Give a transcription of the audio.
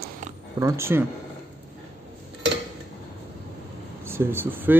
Prontinho. Serviço feito.